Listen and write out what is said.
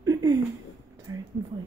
Sorry, my voice.